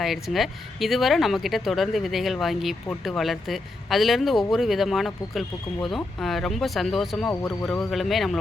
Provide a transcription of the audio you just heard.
ஆயிடுச்சுங்க. இதுவரை நம்மக்கிட்ட தொடர்ந்து விதைகள் வாங்கி போட்டு வளர்த்து அதிலிருந்து ஒவ்வொரு விதமான பூக்கள் பூக்கும் போதும் ரொம்ப சந்தோஷமாக ஒவ்வொரு உறவுகளுமே நம்மளோட.